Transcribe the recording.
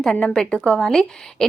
దండం పెట్టుకోవాలి.